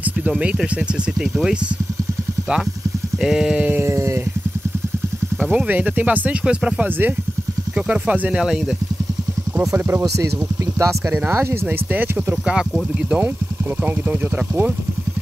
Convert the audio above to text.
Speedometer 162, tá? Mas vamos ver, ainda tem bastante coisa para fazer. O que eu quero fazer nela ainda? Como eu falei para vocês, eu vou pintar as carenagens na estética, trocar a cor do guidão, colocar um guidão de outra cor.